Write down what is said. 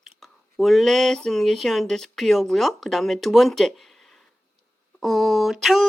원래 쓰는 게 시간대 sphere고요. 그 다음에 두 번째, 창.